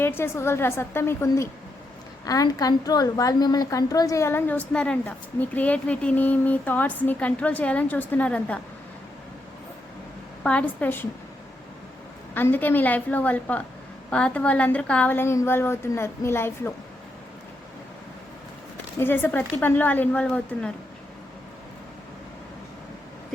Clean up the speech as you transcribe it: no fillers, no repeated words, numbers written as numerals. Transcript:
చేసుకోగలరు, ఆ సత్తా మీకుంది. అండ్ కంట్రోల్, వాళ్ళు మిమ్మల్ని కంట్రోల్ చేయాలని చూస్తున్నారంట. మీ క్రియేటివిటీని, మీ థాట్స్ని కంట్రోల్ చేయాలని చూస్తున్నారంట. పార్టిసిపేషన్. అందుకే మీ లైఫ్లో వాళ్ళు పాత వాళ్ళందరూ కావాలని ఇన్వాల్వ్ అవుతున్నారు మీ లైఫ్లో. మీరు చేసే ప్రతి పనిలో వాళ్ళు ఇన్వాల్వ్ అవుతున్నారు.